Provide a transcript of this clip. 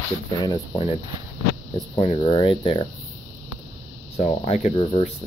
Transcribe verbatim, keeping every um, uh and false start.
Good fan is pointed. It's pointed right there. So I could reverse the